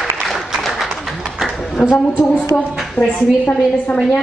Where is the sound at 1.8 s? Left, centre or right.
Left.